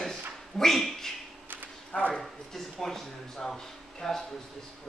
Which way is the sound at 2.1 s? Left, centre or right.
Centre.